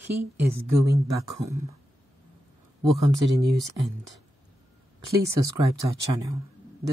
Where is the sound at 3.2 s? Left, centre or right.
Right.